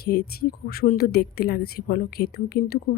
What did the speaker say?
খেয়েছি, খুব সুন্দর দেখতে লাগছে বলো, খেতেও কিন্তু খুব।